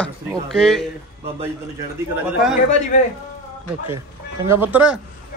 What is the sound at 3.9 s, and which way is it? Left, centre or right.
Speech, centre.